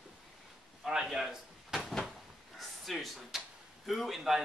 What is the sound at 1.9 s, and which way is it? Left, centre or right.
Drawer open or close, centre.